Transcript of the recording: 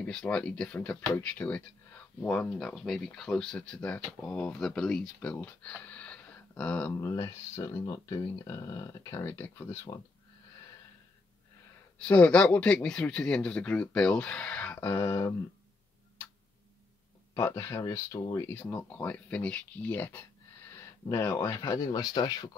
A slightly different approach to it, one that was maybe closer to that of the Belize build. Less certainly not doing a carrier deck for this one. So that will take me through to the end of the group build, but the Harrier story is not quite finished yet. Now, I have had in my stash for